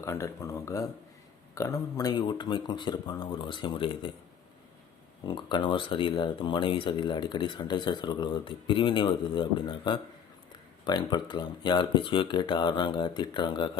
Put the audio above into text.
Contact பண்ணுவாங்க. கணவன் மனைவி ஒற்றுமைக்கும் சிறப்பான ஒரு வசியமுறை இது. உங்கள் கணவர் சரியில்லை, மனைவி சரியில்லை, அடிக்கடி சண்டை சச்சரவுகள் வருது, பிரிவினை வருது அப்படின்னாக்கா பயன்படுத்தலாம். யார் பேச்சையோ கேட்டு ஆடுறாங்க, திட்டுறாங்க.